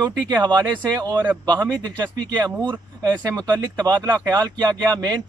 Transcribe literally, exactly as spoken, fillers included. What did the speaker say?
के हवाले से और बाहमी दिलचस्पी के अमूर से मुतल्लिक तबादला ख्याल किया गया। मेन।